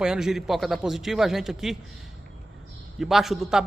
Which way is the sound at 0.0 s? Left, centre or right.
Centre.